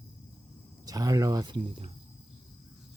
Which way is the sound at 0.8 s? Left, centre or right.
Centre.